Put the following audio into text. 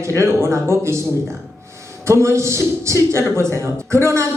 길을 원하고 계십니다. 본문 17절을 보세요. 그러나.